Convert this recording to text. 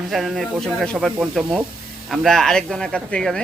চ্যানেলের প্রশংসা সবাই পঞ্চমুখ। আমরা আরেকজনের কাছ থেকে।